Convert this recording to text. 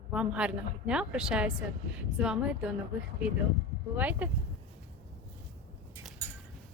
Вам гарного дня, прощаюся з вами до нових відео. Бувайте!